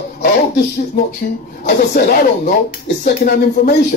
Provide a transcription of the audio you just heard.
I hope this shit's not true. As I said, I don't know. It's second-hand information.